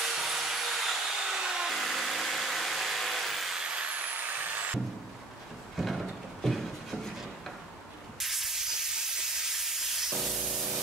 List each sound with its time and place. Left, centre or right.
0.0 s vacuum cleaner: centre
1.8 s vehicle: centre
3.5 s vehicle: right
4.1 s vehicle: right
5.8 s a sound: centre
8.2 s steam: centre
10.5 s spray: centre